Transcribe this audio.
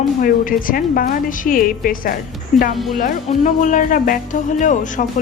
হয়ে উঠেছেন বাংলাদেশি এই পেসার। ডাম্বুলার অন্য বোলাররা ব্যর্থ হলেও সফল।